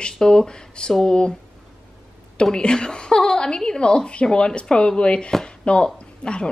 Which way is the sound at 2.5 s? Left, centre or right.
Left.